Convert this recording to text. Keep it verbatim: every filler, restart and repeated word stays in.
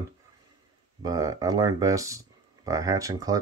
But I learned best by hatching clutch.